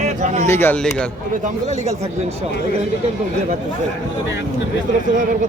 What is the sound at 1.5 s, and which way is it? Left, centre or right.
Speech, right.